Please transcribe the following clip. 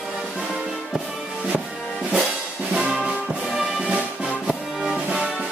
(no speech)